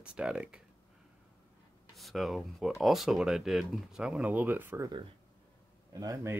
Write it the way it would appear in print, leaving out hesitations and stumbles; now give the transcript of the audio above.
Static. So what I did is I went a little bit further and I made